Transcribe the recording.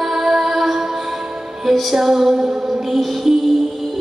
Is all you need.